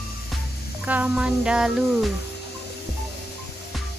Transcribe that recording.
Kamandalu.